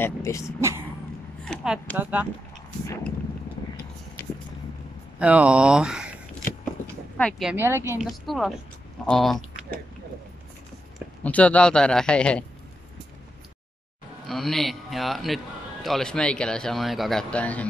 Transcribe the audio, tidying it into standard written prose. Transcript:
Eeppistä. Et tota, Joo. Kaikkea mielenkiintoista tulos. Oo. Mut se on tältä erää, hei hei. No niin, ja nyt olisi meikäläisen aika käyttää ensin.